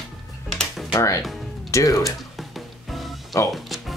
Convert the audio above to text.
All right, dude. Oh.